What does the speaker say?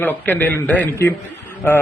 എന്റെ കയ്യിലുണ്ട്. എനിക്ക്.